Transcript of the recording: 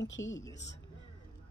Keys.